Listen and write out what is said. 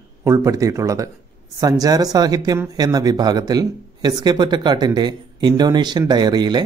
ഉൾപ്പെടുത്തിയിട്ടുള്ളത്. സഞ്ചാര സാഹിത്യം എന്ന വിഭാഗത്തിൽ SK പൊറ്റക്കാട്ടിന്റെ ഇന്തോനേഷ്യൻ ഡയറിയിലെ